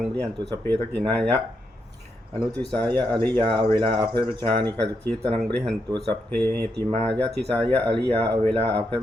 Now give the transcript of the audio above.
pariharantu. Sabbe dakkhiṇāya anudisāya ariyā averā abyāpajjhā anīghā sukhī attānaṃ pariharantu. Sabbe heṭṭhimāya disāya ariyā averā abyāpajjhā